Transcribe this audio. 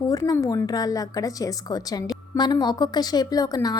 పూర్ణం ఉండ్రాళ్ళ కూడా చేసుకోవచ్చండి. మనం ఒక్కొక్క షేప్లో ఒక